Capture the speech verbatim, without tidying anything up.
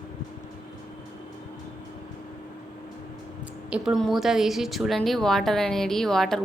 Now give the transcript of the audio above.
ఇప్పుడు మూత తీసి చూడండి, వాటర్ అనేది వాటర్.